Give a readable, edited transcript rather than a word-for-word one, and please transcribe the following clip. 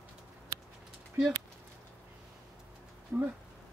Pia. Luna.